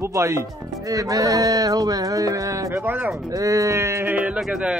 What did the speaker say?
ဘပါကြီးအေးမဲဟုတ်မယ်ဟုတ်မယ် ဘယ်သွားကြမလဲ။ အေး look at that.